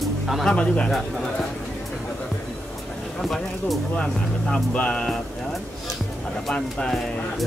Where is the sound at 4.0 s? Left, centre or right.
Centre.